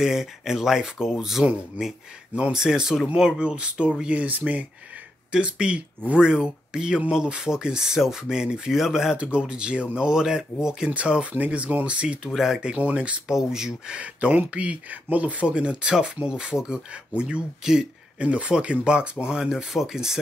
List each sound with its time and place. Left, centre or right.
0.0 s speech: centre
2.5 s speech: centre
9.1 s speech: right
10.9 s speech: right
13.3 s speech: centre
13.9 s speech: right; by 20.2 s centre